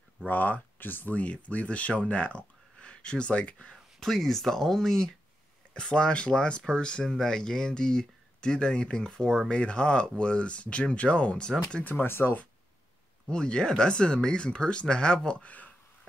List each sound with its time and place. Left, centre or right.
0.3 s speech: left
4.0 s speech: centre
11.8 s speech: left
13.3 s speech: centre